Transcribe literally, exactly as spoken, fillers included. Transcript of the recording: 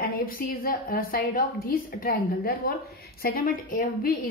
And F C is the uh, side of this triangle. Therefore, segment F B is.